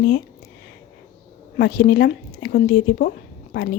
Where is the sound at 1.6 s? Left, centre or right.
Left.